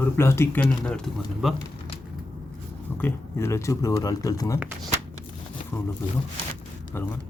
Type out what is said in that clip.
ஒரு plastic can இருந்தால் எடுத்துக்கோங்க நண்பா. ஓகே, இதில் வச்சு இப்படி ஒரு அழுத்த அழுத்துங்க, உள்ள போயிடும் பாருங்கள்.